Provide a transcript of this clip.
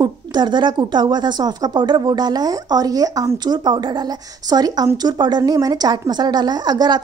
दरदरा कूटा हुआ था सौंफ का पाउडर, वो डाला है। और ये आमचूर पाउडर डाला है, सॉरी आमचूर पाउडर नहीं, मैंने चाट मसाला डाला है। अगर आप।